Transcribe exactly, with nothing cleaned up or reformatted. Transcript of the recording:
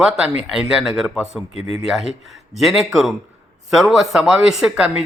आम्ही अहिल्यानगरपासून केलेली आहे, जेणेकरून सर्व समावेशक आम्ही.